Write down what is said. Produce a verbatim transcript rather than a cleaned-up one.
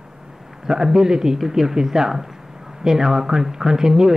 So ability to give results in our con- continuous.